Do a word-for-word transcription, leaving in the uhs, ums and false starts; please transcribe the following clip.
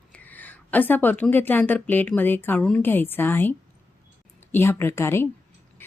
असा परतून घेतल्यानंतर प्लेटमध्ये काढून घ्यायचा आहे ह्या प्रकारे.